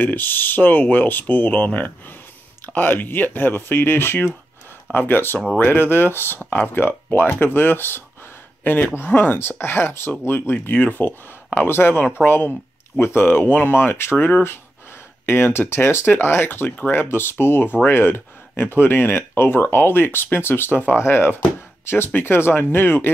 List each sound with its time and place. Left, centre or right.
0.0 s speech: left
16.6 s speech: left
16.9 s speech: left